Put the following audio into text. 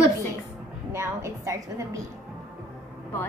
Lipstick. No, it starts with a B. But.